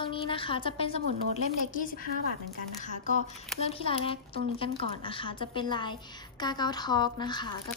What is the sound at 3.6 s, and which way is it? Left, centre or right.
A woman's voice, centre.